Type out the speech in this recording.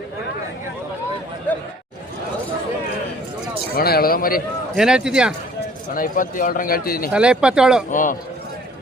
ಅಣ್ಣ, ಎಳ್ದ ಮರಿ. ಏನು ಹೇಳ್ತಿದ್ಯಾ? ಅಣ್ಣ, 27ರಂಗೆ ಹೇಳ್ತಿದ್ದೀನಿ. ತಲೆ 27. ಹ್ಞೂ.